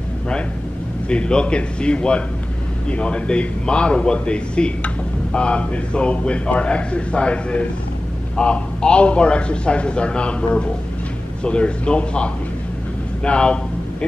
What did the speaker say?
Right? They look and see what, and they model what they see. And so with our exercises, all of our exercises are nonverbal. So there's no talking. Now, in